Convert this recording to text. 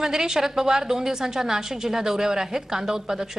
मुख्यमंत्री शरद पवार 2 दिवसांच्या नाशिक जिल्हा दौऱ्यावर आहेत. कांदा उत्पादक.